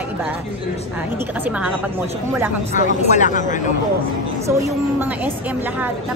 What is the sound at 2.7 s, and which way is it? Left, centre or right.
Speech, left.